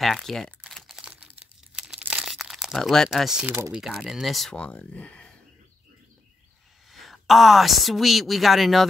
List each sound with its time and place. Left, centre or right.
0.0 s speech: centre
1.8 s crumpling: centre
2.2 s crumpling: centre
2.8 s speech: centre
3.1 s speech: centre
4.7 s speech: left
6.9 s a woman's voice: centre